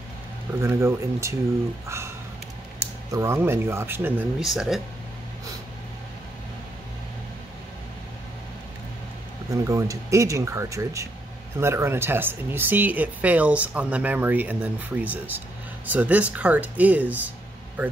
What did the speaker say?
We're going to go into the wrong menu option and then reset it. We're going to go into aging cartridge and let it run a test. And you see it fails on the memory and then freezes. So this cart is, or